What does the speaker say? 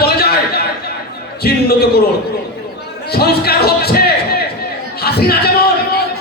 বলে যায়, চিহ্নিত করুন, সংস্কার হচ্ছে। হাসিনা যেমন।